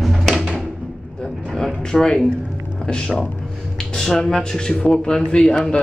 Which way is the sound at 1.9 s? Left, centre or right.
Centre.